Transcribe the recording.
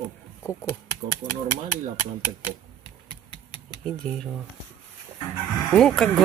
Коко. Coco normal y la planta de coco. И дерево. Ну, как